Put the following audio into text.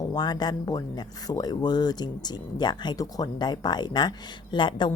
ว่าด้านบนเนี่ยสวยเวอร์จริงๆ อยากให้ทุกคนได้ไปนะ และตรง